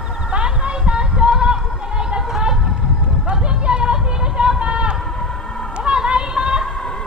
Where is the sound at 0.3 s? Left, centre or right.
Right.